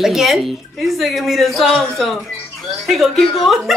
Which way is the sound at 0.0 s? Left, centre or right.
Centre.